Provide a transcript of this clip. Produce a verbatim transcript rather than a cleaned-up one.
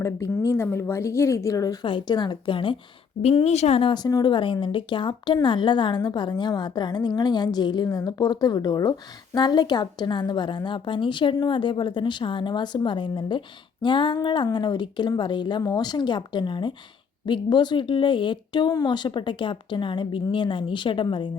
നമ്മുടെ ബിന്നിയും തമ്മിൽ വലിയ രീതിയിലുള്ളൊരു ഫൈറ്റ് നടക്കുകയാണ്. ബിന്നി ഷാനവാസിനോട് പറയുന്നുണ്ട്, ക്യാപ്റ്റൻ നല്ലതാണെന്ന് പറഞ്ഞാൽ മാത്രമാണ് നിങ്ങളെ ഞാൻ ജയിലിൽ നിന്ന് പുറത്ത് വിടുകയുള്ളൂ, നല്ല ക്യാപ്റ്റനാണെന്ന് പറയുന്നത്. അപ്പോൾ അനീഷേട്ടനും അതേപോലെ തന്നെ ഷാനവാസും പറയുന്നുണ്ട്, ഞങ്ങൾ അങ്ങനെ ഒരിക്കലും പറയില്ല, മോശം ക്യാപ്റ്റനാണ്, ബിഗ് ബോസ് വീട്ടിലെ ഏറ്റവും മോശപ്പെട്ട ക്യാപ്റ്റനാണ് ബിന്നി എന്ന് അനീഷേട്ടൻ പറയുന്നത്.